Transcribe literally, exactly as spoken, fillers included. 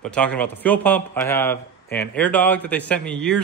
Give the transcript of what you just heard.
But talking about the fuel pump, I have an AirDog that they sent me years